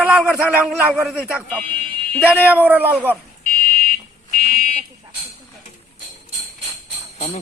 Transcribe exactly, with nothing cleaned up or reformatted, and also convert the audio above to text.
লালগড় থাকলে আমি লালগড়ে থাকতাম, দেনে আমার লালগড়।